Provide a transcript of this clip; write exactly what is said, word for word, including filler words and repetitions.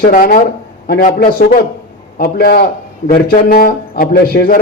राहणार आणि आपल्यासोबत आपल्या घरच्यांना, आपल्या शेजाऱ्या.